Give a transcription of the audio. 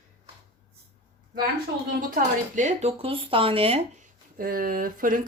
Vermiş olduğum bu tarifle 9 tane fırın